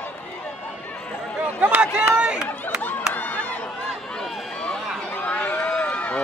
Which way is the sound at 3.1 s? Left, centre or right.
Left.